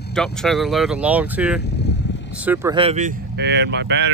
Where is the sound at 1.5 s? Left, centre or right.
Left.